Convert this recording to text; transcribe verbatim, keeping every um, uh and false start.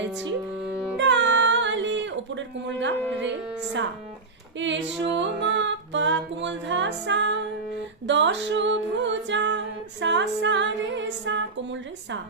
গাইছি ডালি, ওপরের কোমল গা রে সা, এসো মা পা কোমল ধা সা, দশ ভুজা সা সা রে সা, কোমল রে সা।